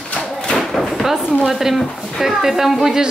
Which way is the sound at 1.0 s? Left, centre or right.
Centre.